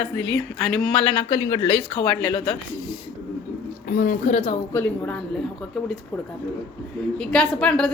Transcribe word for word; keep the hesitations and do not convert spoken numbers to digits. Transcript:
दिली आणि मला ना कलिंगड लईच खाऊ वाटलेलं होतं, म्हणून खरंच अहो कलिंगड आणलंय. हो का, केवढीच फोड कापली. ही का असं पांढरं.